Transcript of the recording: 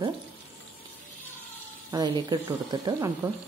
അതിലേക്ക് ഇട്ട് കൊടുത്തിട്ട് നമുക്ക്